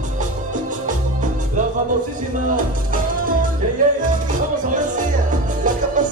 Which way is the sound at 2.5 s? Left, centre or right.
Right.